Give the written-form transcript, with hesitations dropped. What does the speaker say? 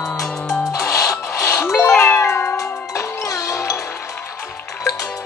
Meow.